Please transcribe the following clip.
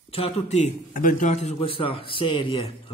Ciao a tutti e bentornati su questa serie.